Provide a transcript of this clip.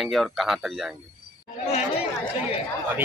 और कहाँ तक जाएंगे? अभी।